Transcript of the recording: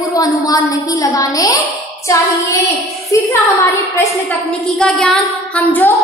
पूर्व अनुमान नहीं लगाने चाहिए। फिर था हमारी प्रश्न तकनीकी का ज्ञान। हम जो